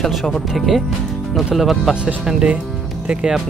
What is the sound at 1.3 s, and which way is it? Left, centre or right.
Speech, centre.